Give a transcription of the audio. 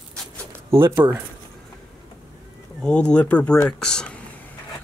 Lipper. Old Lipper bricks.